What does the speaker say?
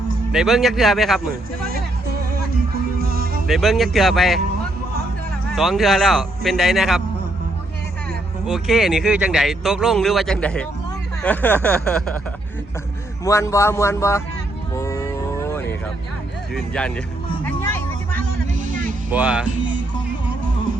ได้เบิ้งยักเทือไปครับมือ ได้เบิ้งยักเทือไป สองเทือแล้วเป็นไดนะครับ โอเคค่ะ โอเคนี่คือจังใดตกลงหรือว่าจังใด ตกลงค่ะ มวนบ่มวนบ่โอ้นี่ครับ ยืนยันอยู่ กันใหญ่ปัจจุบันเราเป็นผู้ใหญ่ บ่